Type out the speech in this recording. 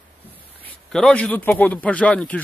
Короче, тут, походу, пожарники.